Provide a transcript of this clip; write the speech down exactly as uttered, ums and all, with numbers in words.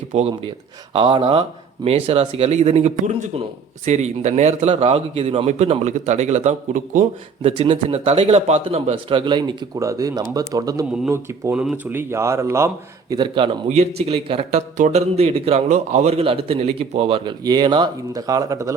போக முடியாது. ஆனால் மேஷராசிக்காரர்கள் இதை நீங்கள் புரிஞ்சுக்கணும். சரி, இந்த நேரத்தில் ராகு கேதுவின் அமைப்பு நம்மளுக்கு தடைகளை தான் கொடுக்கும். இந்த சின்ன சின்ன தடைகளை பார்த்து நம்ம ஸ்ட்ரகிள் ஆகி நிற்கக்கூடாது. நம்ம தொடர்ந்து முன்னோக்கி போகணும்னு சொல்லி யாரெல்லாம் இதற்கான முயற்சிகளை கரெக்டாக தொடர்ந்து எடுக்கிறாங்களோ அவர்கள் அடுத்த நிலைக்கு போவார்கள். ஏன்னா இந்த காலகட்டத்தில்.